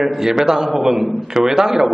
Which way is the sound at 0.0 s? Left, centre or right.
Centre.